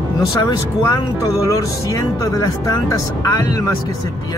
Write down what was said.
No sabes cuánto dolor siento de las tantas almas que se pierden.